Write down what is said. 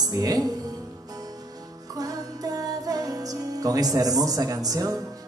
Bien. Con esta hermosa canción.